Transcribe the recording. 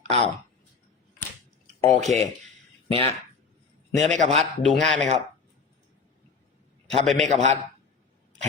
อ้าว โอเค เนี่ย เนื้อเมกะพัดดูง่ายไหมครับ ถ้าเป็นเมกะพัด